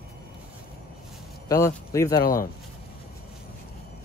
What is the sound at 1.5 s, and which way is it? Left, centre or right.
Speech, centre.